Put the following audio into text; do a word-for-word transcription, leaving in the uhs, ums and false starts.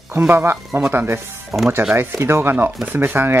こんばんは、ももたんです。おもちゃ大好き動画の娘さんへ。